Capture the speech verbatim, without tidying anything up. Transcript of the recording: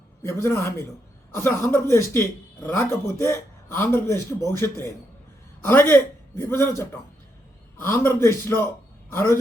విభజన హామీలు అసలు ఆంధ్రప్రదేశ్కి రాకపోతే ఆంధ్రప్రదేశ్కి భవిష్యత్తు లేదు. అలాగే విభజన చట్టం ఆంధ్రప్రదేశ్లో ఆ రోజు.